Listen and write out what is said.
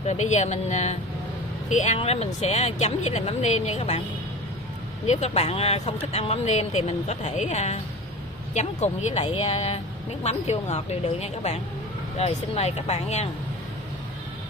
Rồi bây giờ mình khi ăn đó mình sẽ chấm với lại mắm nêm nha các bạn. Nếu các bạn không thích ăn mắm nêm thì mình có thể chấm cùng với lại nước mắm chua ngọt đều được nha các bạn. Rồi xin mời các bạn nha.